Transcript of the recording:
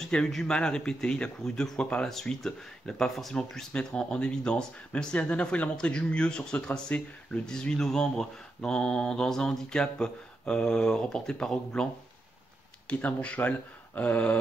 Il a eu du mal à répéter, il a couru deux fois par la suite, il n'a pas forcément pu se mettre en évidence, même si la dernière fois il a montré du mieux sur ce tracé le 18 novembre dans un handicap remporté par Roc Blanc, qui est un bon cheval.